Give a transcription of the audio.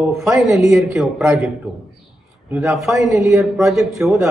Final year کې یو project و. نو دا final year project چې و، د.